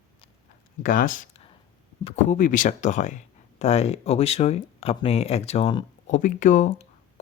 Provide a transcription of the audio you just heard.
গাছ খুবই বিষাক্ত হয়। তাই অবশ্যই আপনি একজন অভিজ্ঞ।